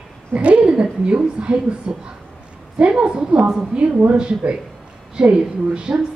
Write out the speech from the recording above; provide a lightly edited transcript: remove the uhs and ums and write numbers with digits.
تخيل انك في يوم صحيت الصبح سامع صوت العصافير ورا الشباك، شايف نور الشمس.